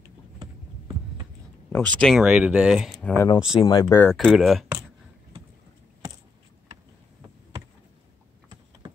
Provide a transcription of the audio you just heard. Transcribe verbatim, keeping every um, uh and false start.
No stingray today, and I don't see my barracuda.